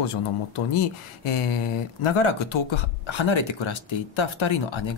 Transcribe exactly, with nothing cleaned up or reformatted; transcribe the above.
女のもとに、えー、長らく遠く離れて暮らしていたふたりの姉。